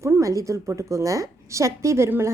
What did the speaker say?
Spoon மல்லித்தூள் போட்டுக்கோங்க. சக்தி வெறுமிளகாய்.